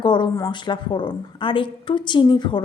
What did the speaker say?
গরম মশলা ফোড়ন আর একটু চিনি ফোড়ন।